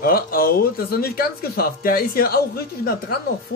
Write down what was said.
Oh, oh, das ist noch nicht ganz geschafft. Der ist hier auch richtig nah dran noch.